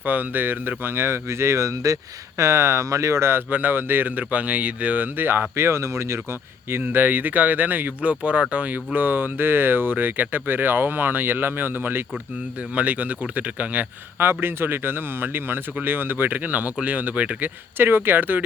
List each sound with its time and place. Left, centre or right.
0.0 s speech: right
2.4 s speech: right
3.5 s speech: right
5.1 s speech: right
5.5 s speech: right
6.7 s speech: right
8.2 s speech: right
12.7 s speech: right
14.2 s speech: right
17.7 s speech: right